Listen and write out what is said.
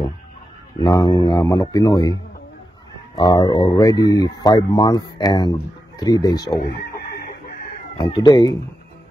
Ng Manok Pinoy are already 5 months and 3 days old. And today,